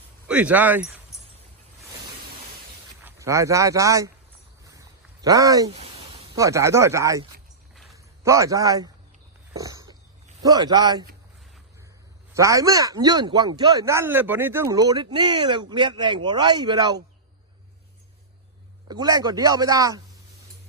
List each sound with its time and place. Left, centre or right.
0.3 s speech: centre
3.0 s speech: centre
4.6 s a sound: centre
6.3 s a man's voice: centre
9.6 s a sound: centre
10.4 s speech: centre
12.3 s speech: centre
18.9 s speech: centre